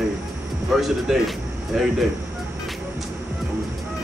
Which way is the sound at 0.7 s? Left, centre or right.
Centre.